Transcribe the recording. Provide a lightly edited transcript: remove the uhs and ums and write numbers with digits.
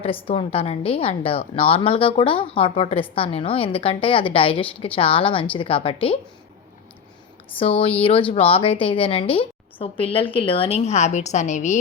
ఇస్తూ ఉంటానండి. అండ్ నార్మల్గా కూడా హాట్ వాటర్ ఇస్తాను నేను, ఎందుకంటే అది డైజెషన్కి చాలా మంచిది కాబట్టి. సో ఈరోజు వ్లాగ్ అయితే ఇదేనండి. సో పిల్లలకి లెర్నింగ్ హ్యాబిట్స్ అనేవి.